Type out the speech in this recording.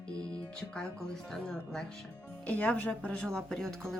І чекаю, коли стане легше. І я вже пережила період, коли